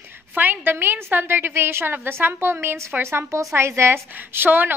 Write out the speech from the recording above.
Find the mean standard deviation of the sample means for sample sizes shown.